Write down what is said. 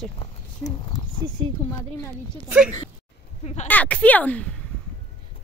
Sí. Tu madre me ha dicho que... ¡Acción!